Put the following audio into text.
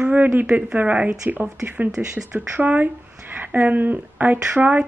Really big variety of different dishes to try. I try